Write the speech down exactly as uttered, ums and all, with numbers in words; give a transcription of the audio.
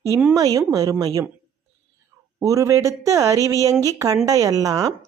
இம்மையும் மறுமையும். உருவெடுத்து அறிவியங்கி கண்ட எல்லாம்.